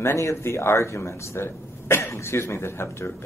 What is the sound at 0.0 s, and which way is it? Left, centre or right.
Speech, left.